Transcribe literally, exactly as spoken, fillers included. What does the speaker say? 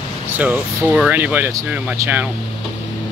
So for anybody that's new to my channel,